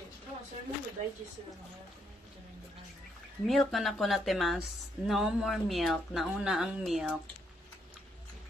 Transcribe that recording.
Milk na nako na temas. No more milk. Nauna ang milk.